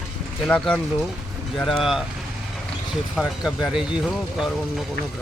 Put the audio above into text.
এলাকার লোক যারা, সে ফারাক্কা ব্যারেজই হোক আর অন্য কোনো।